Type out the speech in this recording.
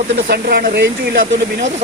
സെന്ററാണ്. റേഞ്ചും ഇല്ലാത്തതുകൊണ്ട് വിനോദ.